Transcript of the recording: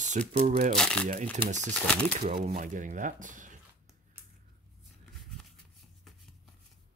Super rare of the Intimate Sister Miku. I wouldn't mind getting that.